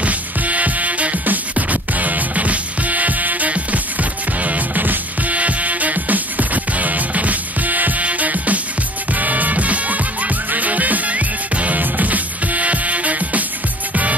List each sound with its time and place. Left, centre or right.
0.0 s music: right